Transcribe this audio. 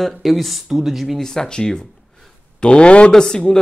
eu estudo administrativo. Toda segunda.